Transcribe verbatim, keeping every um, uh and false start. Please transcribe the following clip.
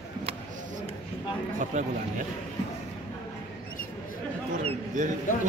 खतरा गोल हान्ने यार।